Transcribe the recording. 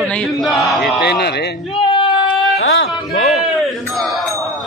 येते ना रे.